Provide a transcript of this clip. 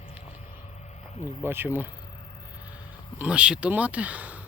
Бачимо наші томати.